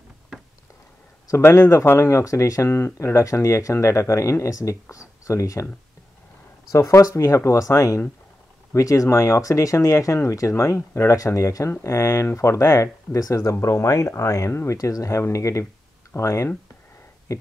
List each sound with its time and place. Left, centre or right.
1.4 s speech: left
6.7 s speech: left